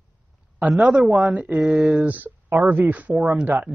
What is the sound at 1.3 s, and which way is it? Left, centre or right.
Speech, right.